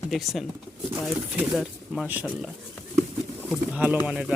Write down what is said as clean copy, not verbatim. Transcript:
দেখছেন পায়ের ফেদার, মাশাল্লাহ খুব ভালো মানের।